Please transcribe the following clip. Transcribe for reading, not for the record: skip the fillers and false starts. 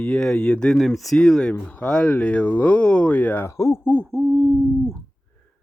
Є єдиним цілим. Алілуя! Ху-ху-ху!